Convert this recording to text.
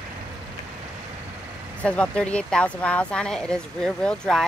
It has about 38,000 miles on it. It is rear wheel drive.